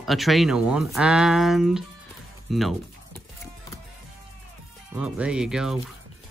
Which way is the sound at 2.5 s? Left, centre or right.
Centre.